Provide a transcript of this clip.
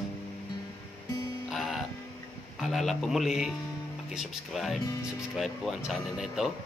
Paalala po muli, paki-subscribe. Subscribe po ang channel na ito.